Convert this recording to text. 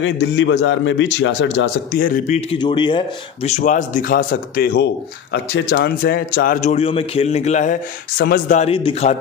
कहीं दिल्ली बाजार में भी 66 जा सकती है। रिपीट की जोड़ी है, विश्वास दिखा सकते हो, अच्छे चांस हैं। 4 जोड़ियों में खेल निकला है, समझदारी दिखाते।